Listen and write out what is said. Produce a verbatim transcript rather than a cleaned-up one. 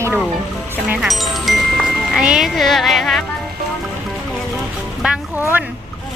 ให้ดูใช่ไหมครับ อันนี้คืออะไรครับ บางคน